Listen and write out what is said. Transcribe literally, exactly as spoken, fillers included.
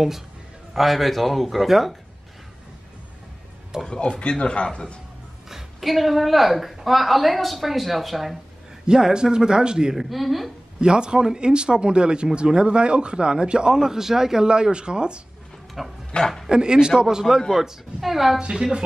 Ah, hij weet al hoe ik erover Ja? denk. Over, over kinderen gaat het. Kinderen zijn leuk, maar alleen als ze van jezelf zijn. Ja, het is net als met huisdieren. Mm-hmm. Je had gewoon een instapmodelletje moeten doen. Hebben wij ook gedaan. Heb je alle gezeik en luiers gehad? Ja. En instap als het leuk wordt. Hey Wout. Zit je in de